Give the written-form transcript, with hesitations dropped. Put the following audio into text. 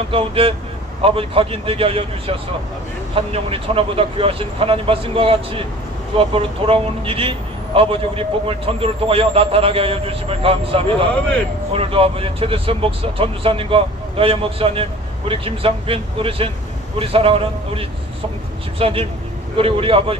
가운데 아버지 각인되게 하여 주셔서 한 영혼이 천하보다 귀하신 하나님 말씀과 같이 주 앞으로 돌아오는 일이 아버지 우리 복음을 전도를 통하여 나타나게 하여 주심을 감사합니다. 오늘도 아버지 최대선 목사 전도사님과 나의 목사님, 우리 김상빈 어르신, 우리 사랑하는 우리 송 집사님, 그리고 우리 아버지.